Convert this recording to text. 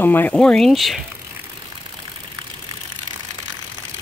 On my orange.